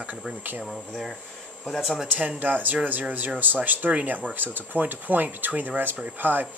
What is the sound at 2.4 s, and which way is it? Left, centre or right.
Speech, right.